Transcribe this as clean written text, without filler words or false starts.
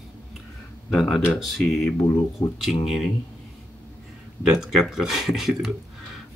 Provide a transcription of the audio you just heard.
Dan ada si bulu kucing ini, dead cat gitu.